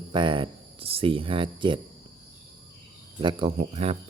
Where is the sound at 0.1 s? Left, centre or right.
Right.